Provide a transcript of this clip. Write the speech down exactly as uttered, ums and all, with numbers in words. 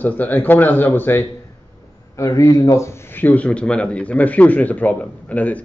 And common ancestors, I would say, are really not fusing with too many of these. I mean, fusion is a problem, and it's.